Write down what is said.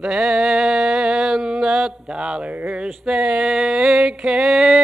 Then the dollars they came.